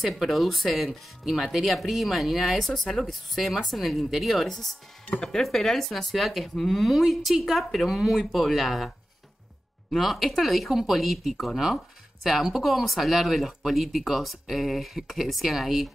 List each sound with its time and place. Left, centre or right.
0.0 s speech: centre
9.9 s speech: centre